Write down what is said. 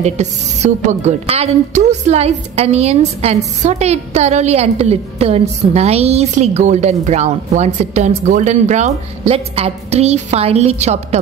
It is super good. Add in 2 sliced onions and saute it thoroughly until it turns nicely golden brown. Once it turns golden brown, let's add 3 finely chopped